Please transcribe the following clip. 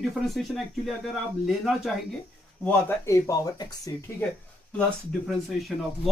Differentiation actually अगर आप लेना चाहेंगे वो आता है a power x से, ठीक है, plus differentiation of.